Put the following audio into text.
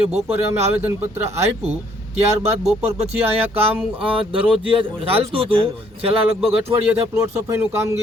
બપોરે અમે આવેદનપત્ર આપ્યું, ત્યારબાદ બપોર પછી અહીંયા કામ દરરોજ ચાલતું હતું. છેલ્લા લગભગ અઠવાડિયાથી પ્લોટ સફાઈનું કામગીરી.